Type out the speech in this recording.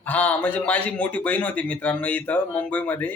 हा, म्हणजे माझी मोठी बहीण होती मित्रांनो इथं मुंबईमध्ये.